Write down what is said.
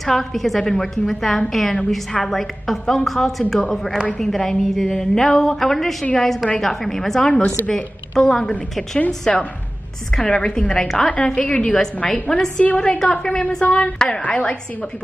Talk because I've been working with them and we just had like a phone call to go over everything that I needed to know. I wanted to show you guys what I got from Amazon. Most of it belonged in the kitchen, so this is kind of everything that I got, and I figured you guys might want to see what I got from Amazon. I don't know, I like seeing what people